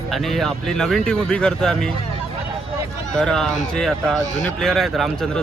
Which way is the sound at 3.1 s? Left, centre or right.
Centre.